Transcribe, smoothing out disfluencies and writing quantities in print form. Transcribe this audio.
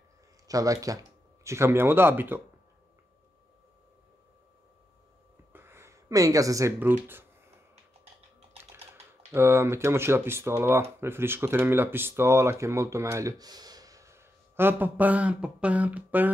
Ciao vecchia. Ci cambiamo d'abito. Minchia se sei brutto. Mettiamoci la pistola, va. Preferisco tenermi la pistola che è molto meglio.